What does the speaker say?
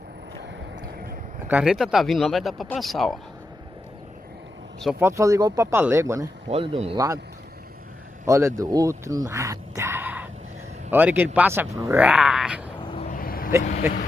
A carreta tá vindo lá, mas dá pra passar, ó. Só falta fazer igual o Papalégua, né? Olha de um lado, olha do outro, nada. A hora que ele passa...